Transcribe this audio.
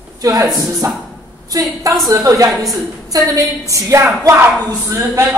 就开始吃少。所以当时的科学家一定是在那边取样，哇，50跟。